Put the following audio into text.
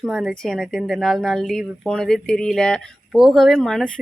இருந்துச்சு எனக்கு. இந்த 4 நாள் லீவு போனதே தெரியல, போகவே மனசு.